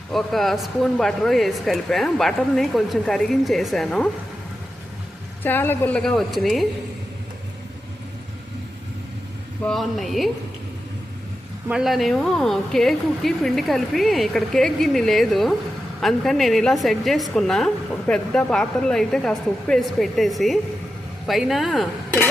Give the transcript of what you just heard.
ఒక spoon butter వేసి కలిపా. బటర్ని కొంచెం కరిగించేసాను. చాలా గుల్లగా వచ్చినాయి, బాగున్నాయి. మళ్ళా నేను కేకుకి పిండి కలిపి, ఇక్కడ కేక్ గిన్నె లేదు, అందుకని నేను ఇలా సెట్ చేసుకున్నా. ఒక పెద్ద పాత్రలో అయితే కాస్త ఉప్పు వేసి పెట్టేసి పైన.